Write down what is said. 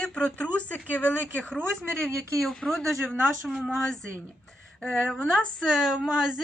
Про трусики великих розмірів, які є в продажі в нашому магазині. У нас в магазині.